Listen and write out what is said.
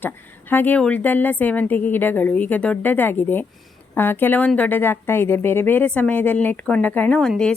ಹಾಗೆ ಉಳಿದೆಲ್ಲ ಸೇವಂತಿಗೆ ಗಿಡಗಳು ಈಗ ದೊಡ್ಡದಾಗಿದೆ. ಕೆಲವೊಂದು ದೊಡ್ಡದಾಗ್ತಾ ಇದೆ. ಬೇರೆ ಬೇರೆ ಸಮಯದಲ್ಲಿ ನೆಟ್ಕೊಂಡ ಕಾರಣ ಒಂದೇ.